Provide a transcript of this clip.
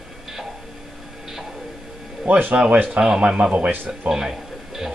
Why should I waste time when my mother wastes it for me?